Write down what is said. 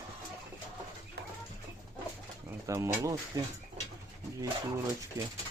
А там молодки, дві курочки.